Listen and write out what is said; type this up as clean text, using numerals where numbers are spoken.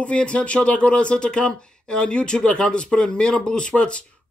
Movieinternet.go.site.com and on YouTube.com. Just put in Man in Blue Sweats.